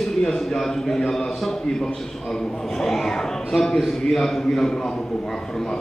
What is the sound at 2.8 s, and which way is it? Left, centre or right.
A man's voice, centre.